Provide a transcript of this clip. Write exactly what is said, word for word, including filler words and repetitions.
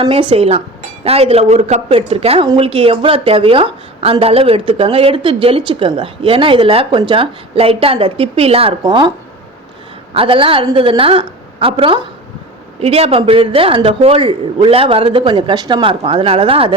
எல்லாமே செய்யலாம். நான் இதில் ஒரு கப் எடுத்திருக்கேன். உங்களுக்கு எவ்வளோ தேவையோ அந்த அளவு எடுத்துக்கோங்க. எடுத்து ஜெலிச்சுக்கோங்க. ஏன்னா இதில் கொஞ்சம் லைட்டாக அந்த திப்பிலாம் இருக்கும். அதெல்லாம் இருந்ததுன்னா அப்புறம் இடியாப்பம் பிழிறது அந்த ஹோல் உள்ளே வர்றது கொஞ்சம் கஷ்டமாக இருக்கும். அதனால தான் அதை.